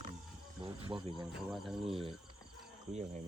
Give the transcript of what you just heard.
บ่เป็นหยัง เพราะว่าทางนี้คืออยากให้